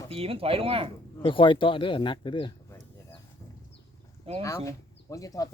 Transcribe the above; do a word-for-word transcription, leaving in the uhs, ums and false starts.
ตีมันถอยลงมา ค่อยๆเตาะเด้อหนักเด้อ เอามันสูง ผมจะถอด